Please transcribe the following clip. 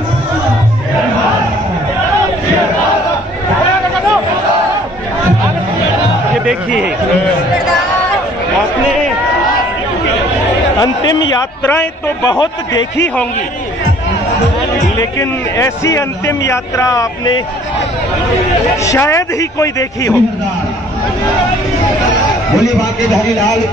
ये देखिए, आपने अंतिम यात्राएं तो बहुत देखी होंगी, लेकिन ऐसी अंतिम यात्रा आपने शायद ही कोई देखी हो। बोलिए बांके बिहारी लाल।